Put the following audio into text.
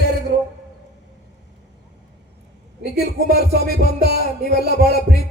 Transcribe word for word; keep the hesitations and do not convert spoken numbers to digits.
ಸೇರಿದ್ರು. ನಿಖಿಲ್ ಕುಮಾರಸ್ವಾಮಿ ಬಂದ, ನೀವೆಲ್ಲ ಬಹಳ ಪ್ರೀತಿ.